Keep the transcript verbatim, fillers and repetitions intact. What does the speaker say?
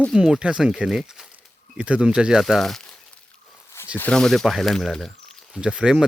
खूप मोठ्या संख्येने इथं तुमच्या जे आता चित्रामध्ये पाहायला मिळालं, तुमच्या फ्रेममध्ये.